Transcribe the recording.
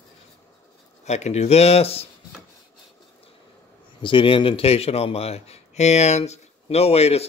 I can do this. You can see the indentation on my hands. No way this